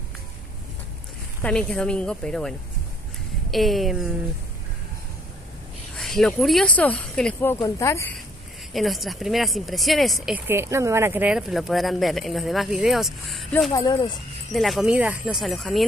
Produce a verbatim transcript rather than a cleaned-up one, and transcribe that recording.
También que es domingo, pero bueno. Eh, lo curioso que les puedo contar en nuestras primeras impresiones es que no me van a creer, pero lo podrán ver en los demás videos, los valores de la comida, los alojamientos.